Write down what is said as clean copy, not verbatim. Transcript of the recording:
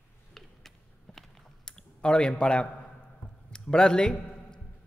Ahora bien, para Bradley,